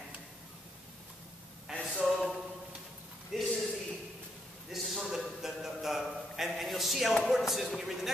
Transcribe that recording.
And so this is sort of and you'll see how important this is when you read the next.